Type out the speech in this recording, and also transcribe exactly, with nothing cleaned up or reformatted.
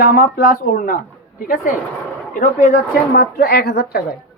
জামা প্লাস ওড়না, ঠিক আছে? এটাও পেয়ে যাচ্ছেন মাত্র এক হাজার টাকায়।